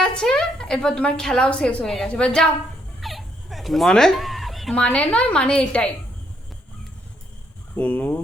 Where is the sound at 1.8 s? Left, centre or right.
Centre.